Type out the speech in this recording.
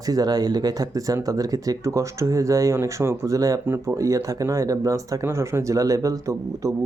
যারা এলাকায় থাকতে চান তাদের ক্ষেত্রে একটু কষ্ট হয়ে যায়। অনেক সময় উপজেলায় আপনার ইয়ে থাকে না, এটা ব্রাঞ্চ থাকে না, সবসময় জেলা লেভেল। তবু।